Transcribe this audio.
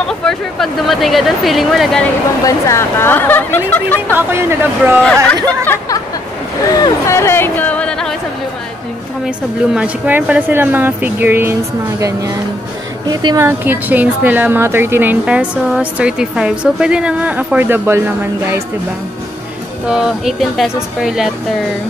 Ako for sure, pag dumating ka doon, feeling mo na galing ibang bansa ka. Oo, feeling mo ako yung nag-abroad. Aray ko, wala na kami sa Blue Magic. Dito kami sa Blue Magic. Meron pala silang mga figurines, mga ganyan. Ito yung mga keychains nila, mga 39 pesos, 35. So, pwede na nga affordable naman guys, diba? So, 18 pesos per letter.